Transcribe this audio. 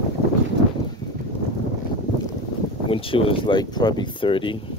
When she was like probably 30.